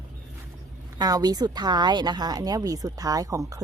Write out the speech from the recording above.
หวีสุดท้ายนะคะ อันนี้หวีสุดท้ายของเค